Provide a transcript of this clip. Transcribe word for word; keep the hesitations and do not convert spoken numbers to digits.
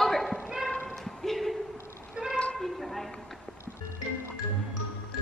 Over. Come here. Come here. Keep trying.